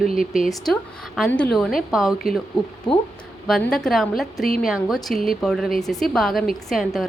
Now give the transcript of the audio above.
వెల్లుల్లి పేస్ట్, అందులోనే పావు కిలో ఉప్పు, 100 గ్రాముల 3 mango chilli powder వేసేసి బాగా మిక్స్ అయ్యేంత వరకు.